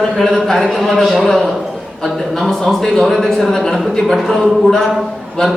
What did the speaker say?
ಮೇಳದ ಕಾರ್ಯಕ್ರಮದ ನಮ್ಮ ಸಂಸ್ಥೆಯ ಗೌರವಾಧ್ಯಕ್ಷರಾದ ಗಣಪತಿ ಭಟ್ರವರು ಕೂಡ.